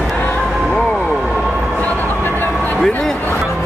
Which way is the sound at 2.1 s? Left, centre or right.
Left.